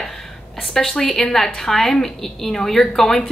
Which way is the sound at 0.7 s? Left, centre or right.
Centre.